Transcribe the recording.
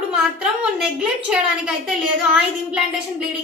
మాత్రం నెగ్లెక్ట్ చేయడానికి అయితే లేదు. ఇది ఇంప్లాంటేషన్ బ్లీడింగ్.